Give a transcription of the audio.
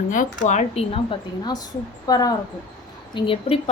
குவாலிட்டிலாம் பார்த்தீங்கன்னா சூப்பராக இருக்கும். நீங்கள் எப்படி.